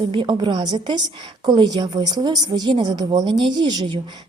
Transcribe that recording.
Собі образитись, коли я висловив свої незадоволення їжею.